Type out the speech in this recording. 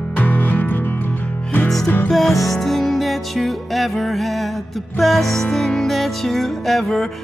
It's the best thing that you ever had, the best thing that you ever.